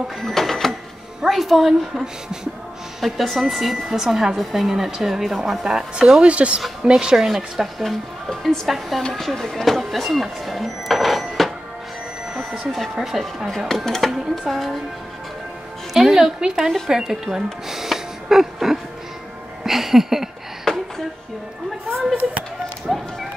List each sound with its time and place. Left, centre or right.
0.2 s cash register: centre
1.2 s a woman's voice: centre
6.2 s a woman's voice: right; by 14.8 s centre
15.9 s a woman's voice: centre
16.9 s music: centre
19.6 s a sound: centre
20.7 s a sound: centre
22.9 s music: centre